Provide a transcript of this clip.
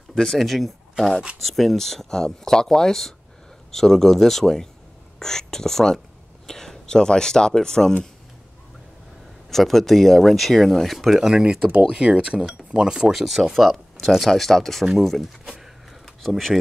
This engine spins clockwise, so it'll go this way to the front. So if I stop it from, if I put the wrench here and then I put it underneath the bolt here, it's going to want to force itself up. So that's how I stopped it from moving. So let me show you.